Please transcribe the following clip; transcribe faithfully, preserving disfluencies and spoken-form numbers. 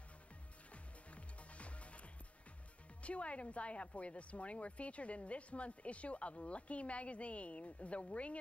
Two items I have for you this morning were featured in this month's issue of Lucky Magazine. The ring.